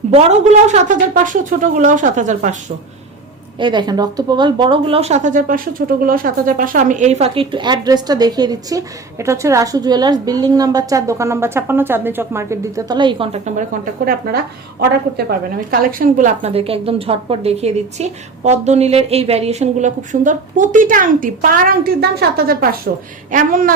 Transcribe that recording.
বড়গুলোও 7500, ছোটগুলোও 7500। এই দেখেন রক্তপ্রবাল, বড়গুলোও 7500, ছোটগুলোও 7500। আমি এই ফাঁকে একটু অ্যাড্রেসটা দেখিয়ে দিচ্ছি। এটা হচ্ছে রাসু jewellers, building number 4, দোকান নাম্বার 56, চাঁদনি চক মার্কেট, দ্বিতীয়তলা। এই কন্ট্যাক্ট নাম্বারে কন্ট্যাক্ট করে আপনারা অর্ডার করতে পারবেন। আমি কালেকশনগুলো আপনাদেরকে একদম ঝটপট দেখিয়ে দিচ্ছি। পদ্মনীলের এই ভ্যারিয়েশনগুলো খুব সুন্দর। প্রতিটা আংটি, পার আংটির দাম 7500। এমন না।